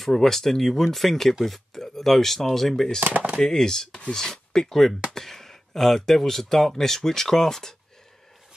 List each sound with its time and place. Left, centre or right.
0.0 s speech: centre
3.0 s speech: right
3.3 s speech: centre